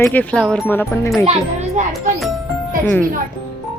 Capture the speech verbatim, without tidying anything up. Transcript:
काही फ्लावर मला पण नाही माहिती. लाजाळू झाड पण आहे. Touch me not.